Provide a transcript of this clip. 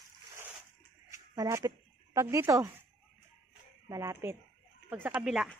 Malapit. Pag dito, malapit. Pag sa kabila,